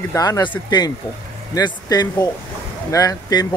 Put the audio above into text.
Dá nesse tempo, né? Tempo.